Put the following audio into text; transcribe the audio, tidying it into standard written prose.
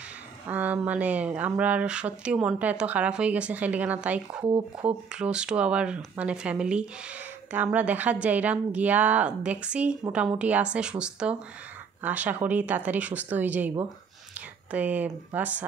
মানে আমরার সত্যিও মনটা এত খারাপ অই গেছে খেলিগানা, তাই খুব খুব close to our মানে ফ্যামিলি। তে আমরা দেখাত যাইরাম, গিয়া দেখছি মোটামুটি আছে সুস্থ, আশা করি তাড়াতাড়ি সুস্থ অই যাইব। তে বাস।